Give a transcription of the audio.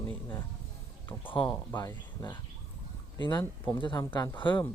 นี้นะ ตรงข้อใบนะ ดังนั้นผมจะทำการเพิ่ม